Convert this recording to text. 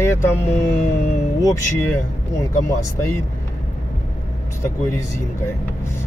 Поэтому общие, вон КамАЗ стоит с такой резинкой.